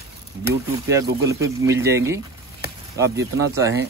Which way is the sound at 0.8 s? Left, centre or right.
Centre.